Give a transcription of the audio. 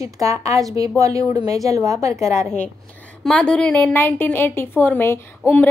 का आज भी बॉलीवुड में जलवा बरकरार है। माधुरी ने 1984 में उम्र।